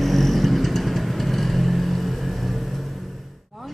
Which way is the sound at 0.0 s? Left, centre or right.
Centre.